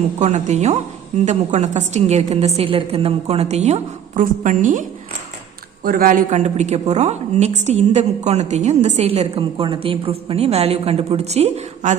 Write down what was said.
முக்கோணத்தையும் இந்த முக்கோணம் ஃபஸ்ட் இங்கே இருக்க இந்த சைடில் இருக்க இந்த முக்கோணத்தையும் ப்ரூஃப் பண்ணி ஒரு வேல்யூ கண்டுபிடிக்க போகிறோம். நெக்ஸ்ட் இந்த முக்கோணத்தையும் இந்த சைடில் இருக்க முக்கோணத்தையும் ப்ரூஃப் பண்ணி வேல்யூ கண்டுபிடிச்சி அதை.